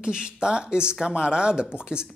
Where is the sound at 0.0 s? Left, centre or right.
Right.